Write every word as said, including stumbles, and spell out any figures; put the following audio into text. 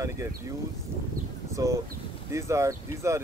Trying to get views. So these are these are.